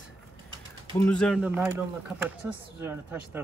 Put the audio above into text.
Bunun üzerinde naylonla kapatacağız. Üzerine taşlar.